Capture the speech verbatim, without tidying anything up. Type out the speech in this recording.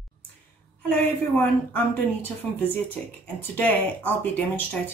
Hello everyone, I'm Donita from Visiotech, and today I'll be demonstrating